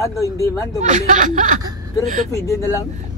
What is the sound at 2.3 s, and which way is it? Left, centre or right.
Speech, centre.